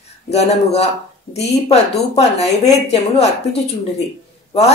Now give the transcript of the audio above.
ఘనముగా దీప ధూప నైవేద్యములు అర్పించుచుండిరి.